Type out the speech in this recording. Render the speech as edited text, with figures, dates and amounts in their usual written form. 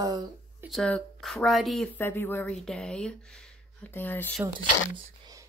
It's a cruddy February day. I think I showed this thing.